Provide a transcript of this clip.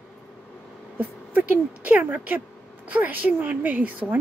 The freaking camera kept crashing on me, so I